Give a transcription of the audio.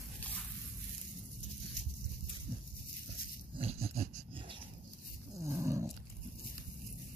(no speech)